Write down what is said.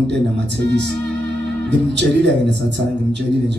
Enamathekisi ngimtshelile ke nesathane, ngimtshelile nje.